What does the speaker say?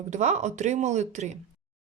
2, отримали 3.